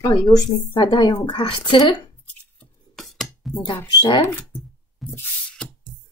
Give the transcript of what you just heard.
Oj, już mi wpadają karty. Dobrze.